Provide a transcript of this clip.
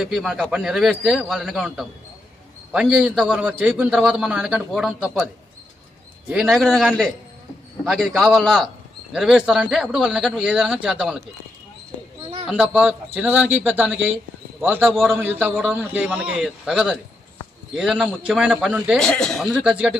చెప్పి మనకు ఆ పని నెరవేరిస్తే వాళ్ళు వెనక ఉంటాం. పని చేసిన తర్వాత, వాళ్ళు చేయకున్న తర్వాత మనం వెనకంటే పోవడం తప్పది. ఏ నాయకుడైనా కానిలే, నాకు ఇది కావాలా నెరవేరుస్తారంటే అప్పుడు వాళ్ళ వెనకంటే ఏదైనా చేద్దాం వాళ్ళకి. అందప్ప చిన్నదానికి పెద్దానికి వాళ్ళతో పోవడం వీళ్ళతో పోవడం మనకి తగదది. ఏదన్నా ముఖ్యమైన పని ఉంటే అందరూ కలిసికట్టుగా.